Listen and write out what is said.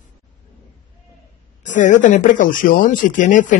Se debe tener precaución si tiene.